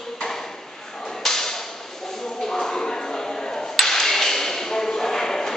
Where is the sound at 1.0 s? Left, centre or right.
Centre.